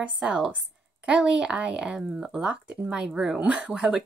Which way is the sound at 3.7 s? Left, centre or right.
Centre.